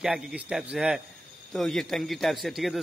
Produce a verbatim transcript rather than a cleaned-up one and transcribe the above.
क्या कि किस टाइप से है, तो ये टंकी टाइप से, ठीक है दोस्तों।